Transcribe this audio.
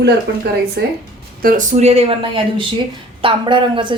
फुल अर्पण करायचं आहे. तर सूर्यदेवांना या दिवशी तांबड्या रंगाचं.